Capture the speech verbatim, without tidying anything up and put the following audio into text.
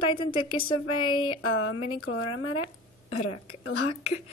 Tady ten tyrkysový uh, mini colorama rak, lak.